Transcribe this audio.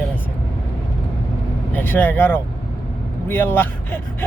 আছে 111। উড়ি আল্লাহ।